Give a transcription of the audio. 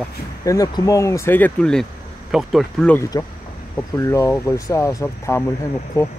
옛날 구멍 3개 뚫린 벽돌 블럭이죠. 그 블럭을 쌓아서 담을 해놓고.